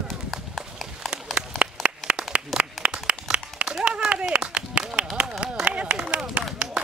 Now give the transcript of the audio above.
Bra Harry! Heja Simon!